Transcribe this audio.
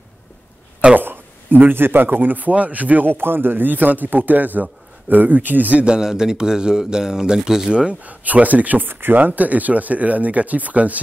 Alors, ne lisez pas encore une fois, je vais reprendre les différentes hypothèses utilisées dans l'hypothèse 1 sur la sélection fluctuante et sur la négative.